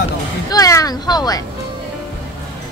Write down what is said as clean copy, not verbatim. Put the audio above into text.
对啊，很厚哎。